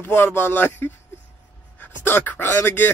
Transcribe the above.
Part of my life. I start crying again.